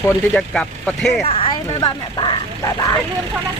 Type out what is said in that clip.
คนที่จะกลับประเทศ บายบายบายแม่ป้าบายบาย อย่าลืมโทร